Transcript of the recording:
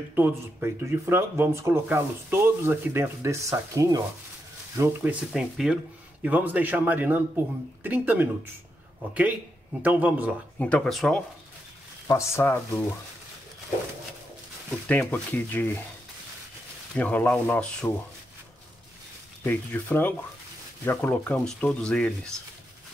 Todos os peitos de frango, vamos colocá-los todos aqui dentro desse saquinho, ó, junto com esse tempero, e vamos deixar marinando por 30 minutos, ok? Então vamos lá. Então, pessoal, passado o tempo aqui de enrolar o nosso peito de frango, já colocamos todos eles.